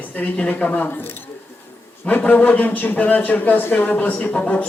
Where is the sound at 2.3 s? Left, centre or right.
Left.